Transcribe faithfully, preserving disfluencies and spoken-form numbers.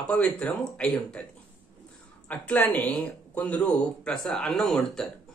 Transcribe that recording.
అపవిత్రము అయి ఉంటుంది. అట్లానే కొందరు ప్రస అన్నం వండుతారు.